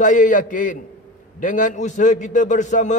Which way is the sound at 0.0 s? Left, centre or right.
Left.